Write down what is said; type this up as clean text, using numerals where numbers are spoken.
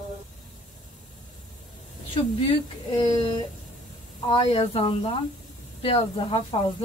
Şu büyük A yazandan biraz daha fazla.